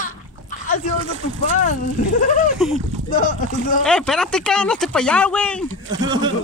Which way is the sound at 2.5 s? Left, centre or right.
Centre.